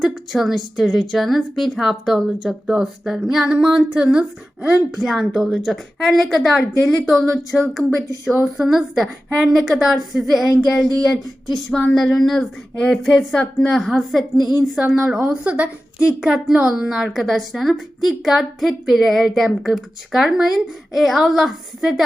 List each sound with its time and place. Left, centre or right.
0.0 s a woman's voice: centre
4.9 s a woman's voice: centre
11.9 s a woman's voice: centre
14.3 s a woman's voice: left
14.6 s speech: centre
15.2 s a woman's voice: centre